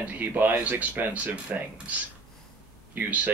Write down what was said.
And he buys expensive things. You say.